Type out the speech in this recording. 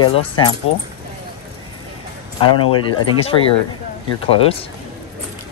A little sample. I don't know what it is. I think it's for your clothes.